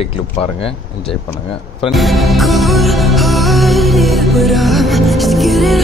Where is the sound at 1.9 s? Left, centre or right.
Centre.